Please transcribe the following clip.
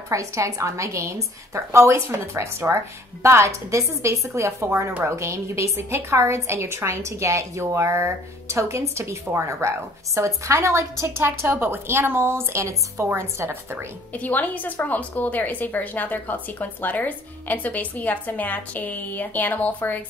Price tags on my games. They're always from the thrift store, but this is basically a 4 in a row game. You basically pick cards and you're trying to get your tokens to be 4 in a row. So it's kind of like tic-tac-toe, but with animals, and it's 4 instead of 3. If you want to use this for homeschool, there is a version out there called Sequence Letters. And so basically you have to match a animal, for